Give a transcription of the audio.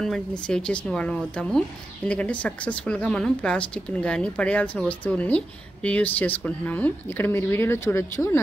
ఎన్విరాన్మెంట్ని save చేసిన వాళ్ళం అవుతాము. ఎందుకంటే సక్సెస్ఫుల్గా మనం ప్లాస్టిక్ని కానీ పడేయాల్సిన వస్తువుల్ని రీయూస్ చేసుకుంటున్నాము. ఇక్కడ మీరు వీడియోలో చూడొచ్చు.